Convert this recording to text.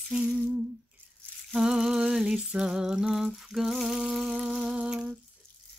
Sing, Holy Son of God.